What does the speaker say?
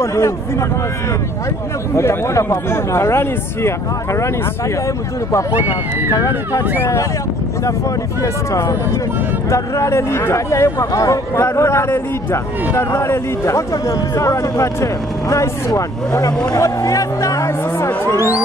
Utamuona kwa kona. Karani is here. Karani is here. Angalia yeye mzuri kwa kona. Karani Patel in the Ford Fiesta. The rally leader. Angalia yeye kwa The rally leader. The rally leader. Karani Patel. Nice one. Nice searching.